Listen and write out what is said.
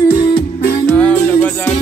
Salam.